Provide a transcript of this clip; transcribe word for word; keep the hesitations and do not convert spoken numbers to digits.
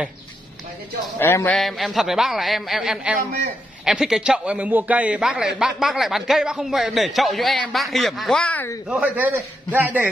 Em em em thật với bác là em em em em em thích cái chậu em mới mua cây, bác lại bác bác lại bán cây, bác không phải để chậu cho em, bác hiểm quá. Thôi thế đi, để, để.